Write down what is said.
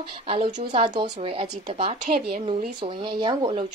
အလုပ်ကြိုးစားသောဆိုရဲ adjective ပါ။ထည့်ပြင်努力ဆိုရင်အရမ်းကိုအလုပ်